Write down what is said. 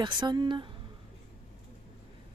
Personne.